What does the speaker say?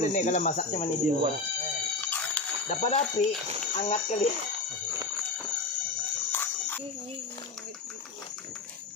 Ini kalau masak cuma ni dibuat. Dapat api, hangat kali.